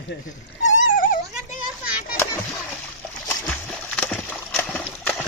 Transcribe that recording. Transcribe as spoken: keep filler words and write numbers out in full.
ওখান থেকে।